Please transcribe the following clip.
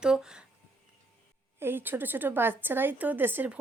তো এই ছোট ছোট বাচ্চারাই তো দেশের।